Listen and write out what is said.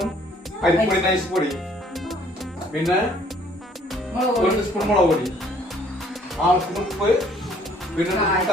അരിപ്പൊടി, നൈസ് പൊടി, പിന്നെ 1 സ്പൂൺ മുളക് പൊടി, ആവശ്യത്തിന് ഉപ്പ്, പിന്നെ.